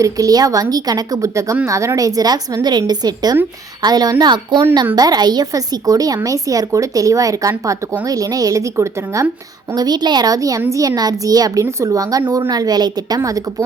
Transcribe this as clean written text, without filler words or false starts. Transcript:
இருக்கு இல்லையா, வங்கி கணக்கு புத்தகம், அதனுடைய ஜெராக்ஸ் வந்து 2 செட்டு. அதில் வந்து account number, IFSC code, MICR code தெளிவாக இருக்கான்னு பார்த்துக்கோங்க. இல்லைன்னா எழுதி கொடுத்துருங்க. உங்கள் வீட்டில் யாராவது MGNREGA அப்படின்னு சொல்லுவாங்க, 100 நாள் வேலை திட்டம், அதுக்கு.